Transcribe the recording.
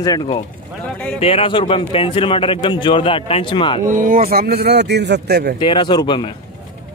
Set को 1300 रुपये में। पेंसिल मटर एकदम जोरदार टंच माल। वो सामने चला था 3 सत्ते पे। 1300 रुपये में।